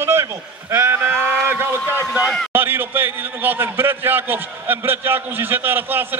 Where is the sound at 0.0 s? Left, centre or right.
Right.